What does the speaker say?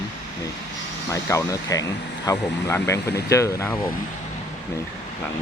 นี่ไม้เก่าเนื้อแข็งครับผมร้านแบงค์เฟอร์นิเจอร์นะครับผม นี่หลัง